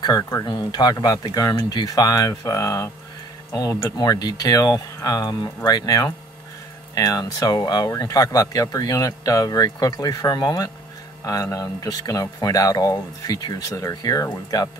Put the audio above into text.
Kirk. We're going to talk about the Garmin G5 in a little bit more detail right now. And so we're going to talk about the upper unit very quickly for a moment. And I'm just going to point out all of the features that are here. We've got the